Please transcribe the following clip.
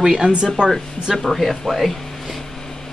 We unzip our zipper halfway.